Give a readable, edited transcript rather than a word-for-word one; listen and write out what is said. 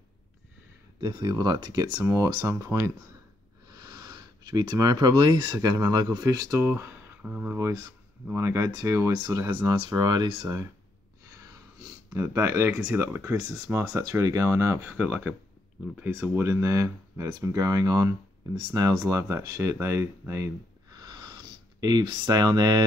Definitely would like to get some more at some point, which will be tomorrow probably. So go to my local fish store. The one I go to always sort of has a nice variety. So at the back there you can see like the Chrysus moss, that's really going up. Got like a little piece of wood in there that it's been growing on, and the snails love that shit. They stay on there.